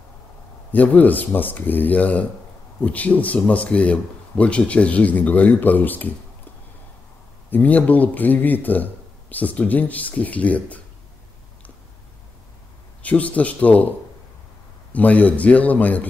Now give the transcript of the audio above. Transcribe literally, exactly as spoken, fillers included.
Я вырос в Москве, я учился в Москве, я большую часть жизни говорю по-русски. И мне было привито со студенческих лет чувство, что мое дело, моя